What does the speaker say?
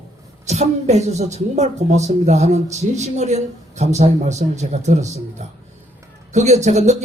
참배해 주셔서 정말 고맙습니다 하는 진심 어린 감사의 말씀을 제가 들었습니다. 그게 제가 느낀.